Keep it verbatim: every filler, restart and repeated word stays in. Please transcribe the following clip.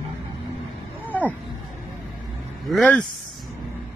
Oh. Reis.